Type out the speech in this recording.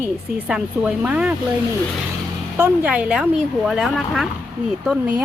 สีสันสวยมากเลยนี่ ต้นใหญ่แล้วมีหัวแล้วนะคะ นี่ต้นนี้